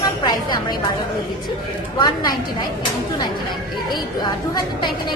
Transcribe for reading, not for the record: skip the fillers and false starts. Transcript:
প্রাইসে আমরা এই বার্গারগুলো দিচ্ছি 199 এবং 299। এই 299।